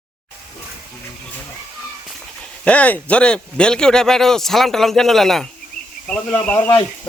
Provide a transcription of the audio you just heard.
এই জোরে বেলকি উঠে বেরো, সালাম টালাম দেন না। সালাম দিলাম বাবার ভাই।